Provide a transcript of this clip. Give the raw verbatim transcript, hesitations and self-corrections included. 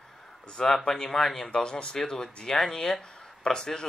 За пониманием должно следовать деяние, прослеживать.